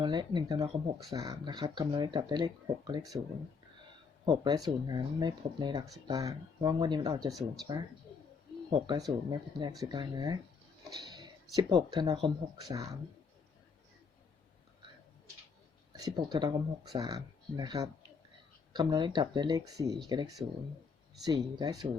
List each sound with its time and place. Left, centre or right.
0.0 s speech: centre
4.3 s speech: centre
7.3 s speech: centre
8.7 s speech: centre
11.5 s speech: centre
16.0 s speech: centre